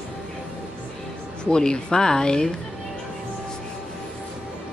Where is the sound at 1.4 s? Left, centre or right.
Centre.